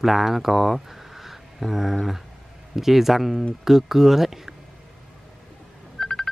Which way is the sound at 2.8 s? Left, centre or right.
Centre.